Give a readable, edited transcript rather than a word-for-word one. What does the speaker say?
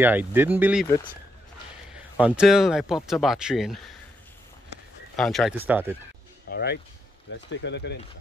I didn't believe it until I popped a battery in and tried to start it. All right, let's take a look at it.